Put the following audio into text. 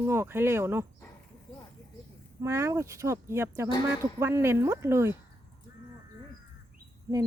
งอกให้แล้วเนาะ หมาก็ชอบเหยียบจ้ะมันมาทุกวันเน้นหมดเลย เน้น